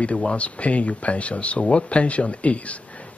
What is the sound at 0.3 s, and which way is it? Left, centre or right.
Speech, left.